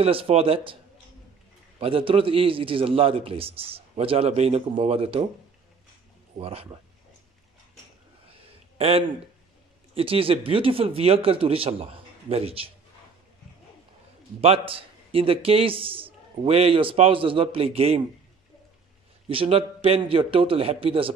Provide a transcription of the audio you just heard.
For that. But the truth is, it is Allah that places. وَجَعَلَ بَيْنَكُمْ مَوَدَّةً وَرَحْمَةً. And it is a beautiful vehicle to reach Allah, marriage. But in the case where your spouse does not play game, you should not pend your total happiness.